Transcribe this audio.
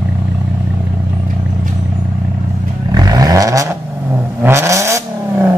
(no speech)